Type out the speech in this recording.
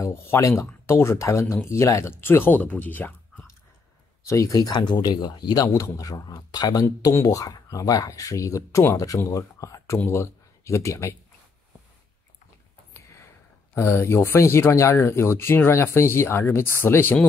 有花莲港，都是台湾能依赖的最后的补给线啊。所以可以看出，这个一旦武统的时候啊，台湾东部海啊外海是一个重要的争夺一个点位。有军事专家分析啊，认为此类行动。